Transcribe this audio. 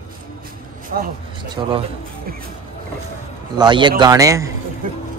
चलो लाइए गाने।